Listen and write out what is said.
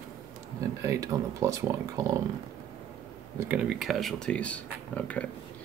And 8 on the +1 column is going to be casualties. Okay.